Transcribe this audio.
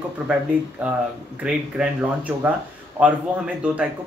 को probably great grand launch होगा और वो हमें 2 तारीख को।